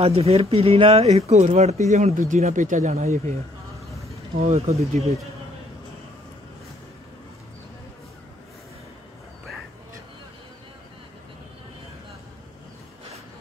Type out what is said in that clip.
اج فیر پیلی نال اک ہور وڑتی جے، ہن دوجی نال پیچا جانا جے فیر۔ اوہ ویکھو دوجی پیچ۔